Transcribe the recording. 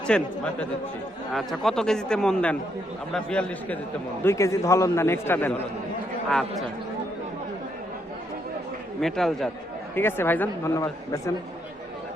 দিচ্ছেন? মাপে দিচ্ছি। আচ্ছা, কত কেজিতে মন দেন? আমরা 42 কেজিতে মন। 2 কেজি ধলন দেন, এক্সট্রা দেন। আচ্ছা, মেটাল জাত। ঠিক আছে ভাইজান, ধন্যবাদ। বেছেন।